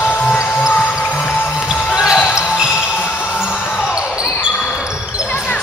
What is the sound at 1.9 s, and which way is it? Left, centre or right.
Basketball bounce, centre.